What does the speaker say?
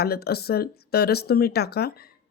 चालत असेल तरच तुम्ही टाका.